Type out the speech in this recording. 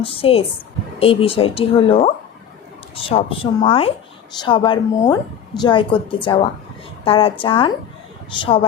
শেষ এই বিষয়টি হলো সব সময় সবার মন জয় করতে চাওয়া। তারা চান সবাই।